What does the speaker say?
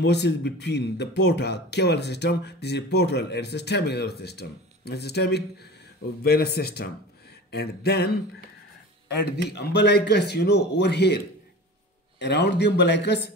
Between the portacaval system, this is portal and systemic nervous system, and systemic venous system. And then at the umbilicus, you know, over here, around the umbilicus,